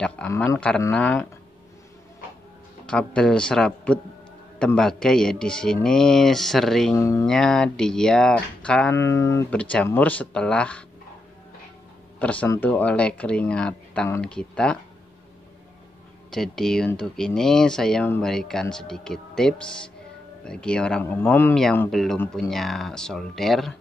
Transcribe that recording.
Aman karena kabel serabut tembaga ya di sini seringnya dia akan berjamur setelah tersentuh oleh keringat tangan kita. Jadi untuk ini saya memberikan sedikit tips bagi orang umum yang belum punya solder.